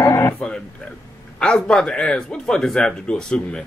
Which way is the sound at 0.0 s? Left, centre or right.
Left.